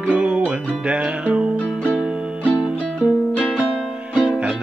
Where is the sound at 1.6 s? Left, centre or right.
Left.